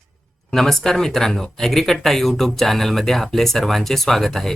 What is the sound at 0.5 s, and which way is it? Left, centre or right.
Speech, centre.